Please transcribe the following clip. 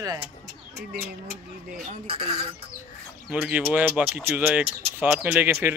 मुर्गी वो है, बाकी चूज़ा एक साथ में लेके फिर।